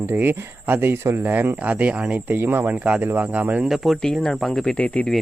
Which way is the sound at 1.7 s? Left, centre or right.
Right.